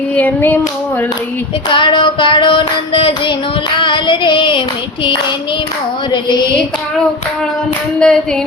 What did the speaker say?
એની મોરલી. કાળો કાળો નંદજીનો લાલ રે, મીઠી એની મોરલી. કાળો કાળો નંદજી.